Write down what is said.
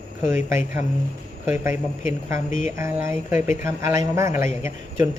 เคยไปบำเพ็ญความดีอะไร เคยไปทำอะไรมาบ้างอะไรอย่างเงี้ยจน